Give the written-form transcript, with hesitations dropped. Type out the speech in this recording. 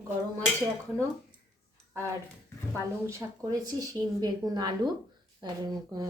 গরম আছে এখনও। আর পালং শাক করেছি, শিম, বেগুন, আলু আর।